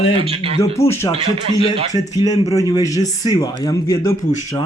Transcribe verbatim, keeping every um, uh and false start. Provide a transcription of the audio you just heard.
Ale Znaczy to- to ja dopuszcza, przed chwilę, błądzę, tak? przed chwilą broniłeś, że zsyła. Ja mówię dopuszcza.